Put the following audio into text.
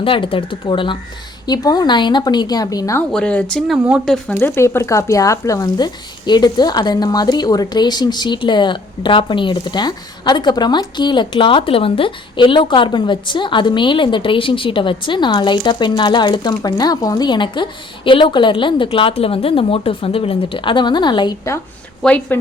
வந்து அடுத்தடுத்து போடலாம். இப்போது நான் என்ன பண்ணியிருக்கேன் அப்படின்னா, ஒரு சின்ன மோட்டிவ் வந்து பேப்பர் காப்பி ஆப்பில் வந்து எடுத்து அதை இந்த மாதிரி ஒரு ட்ரேசிங் ஷீட்டில் ட்ரா பண்ணி எடுத்துட்டேன். அதுக்கப்புறமா கீழே கிளாத்தில் வந்து எல்லோ கார்பன் வச்சு அது மேலே இந்த ட்ரேசிங் ஷீட்டை வச்சு நான் லைட்டாக பெண்ணால் அழுத்தம் பண்ணேன். அப்போ வந்து எனக்கு எல்லோ கலரில் இந்த கிளாத்தில் வந்து இந்த மோட்டிவ் வந்து விழுந்துட்டு அதை வந்து நான் லைட்டாக ஒயிட் பென்.